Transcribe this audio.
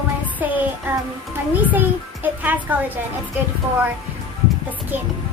When we say it has collagen, it's good for the skin.